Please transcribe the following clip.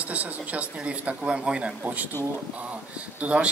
Jste se zúčastnili v takovém hojném počtu a do dalšího.